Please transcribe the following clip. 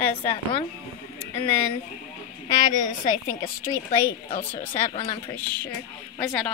That's that one. And then that is, I think, a street light. Also a sad one, I'm pretty sure. What is that?